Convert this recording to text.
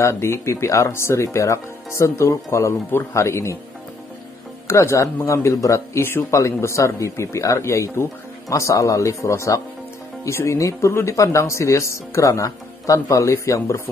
Di PPR Seri Perak, Sentul, Kuala Lumpur hari ini. Kerajaan mengambil berat isu paling besar di PPR, iaitu masalah lift rosak. Isu ini perlu dipandang serius kerana tanpa lift yang berfungsi.